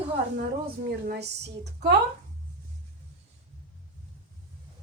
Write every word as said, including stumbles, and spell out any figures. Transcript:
Гарна розмірна сітка.